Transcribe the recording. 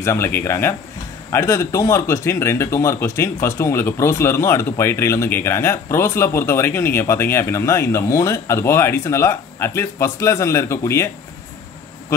எக்ஸாமில் கேட்குறாங்க. அடுத்தது 2 மார்க் கொஸ்டின், ரெண்டு 2 mark question. First உங்களுக்கு ப்ரோஸ்ல இருந்தும் அடுத்து பொயட்ரியிலேருந்தும் கேட்குறாங்க. ப்ரோஸில் பொறுத்த வரைக்கும் நீங்கள் பார்த்தீங்க அப்படின்னா இந்த மூணு, அது போக அடிஷனலாக at least first லெசனில் இருக்கக்கூடிய.